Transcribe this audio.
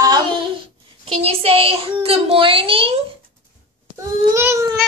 Can you say good morning?